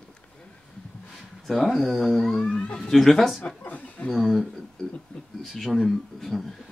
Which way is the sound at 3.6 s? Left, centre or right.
Left.